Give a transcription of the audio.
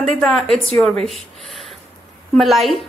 تاں it's your wish. Malai.